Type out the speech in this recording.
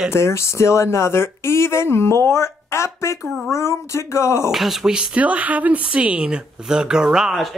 There's still another even more epic room to go. Because we still haven't seen the garage.